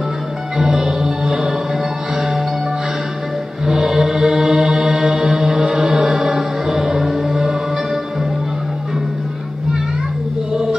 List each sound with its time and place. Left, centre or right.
0.6 s music: centre
3.6 s mantra: centre
10.5 s music: centre